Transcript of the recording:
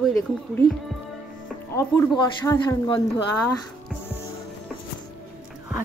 ওই দেখুন কুড়ি, অপূর্ব অসাধারণ গন্ধ। আহ।